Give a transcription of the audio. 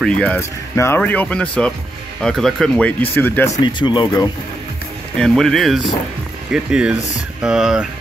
For you guys. Now, I already opened this up because I couldn't wait. You see the Destiny 2 logo, and what it is, it is